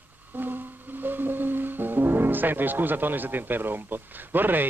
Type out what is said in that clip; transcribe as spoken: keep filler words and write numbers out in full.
Senti, scusa Tony se ti interrompo. Vorrei